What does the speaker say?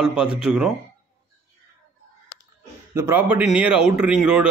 பார்த்துட்ருக்குறோம். இந்த property near outer ring road.